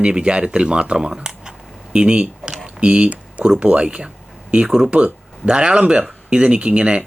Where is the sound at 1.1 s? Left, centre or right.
Centre.